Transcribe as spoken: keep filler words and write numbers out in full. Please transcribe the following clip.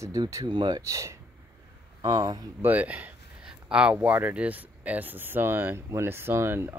To do too much. Um, but I'll water this as the sun, when the sun